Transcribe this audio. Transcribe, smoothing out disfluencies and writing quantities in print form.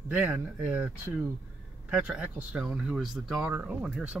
Then to Petra Ecclestone, who is the daughter. Oh, and here's some.